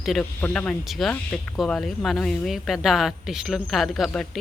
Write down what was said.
తిరగకుండా మంచిగా పెట్టుకోవాలి. మనం ఏమి పెద్ద ఆర్టిస్టులం కాదు కాబట్టి.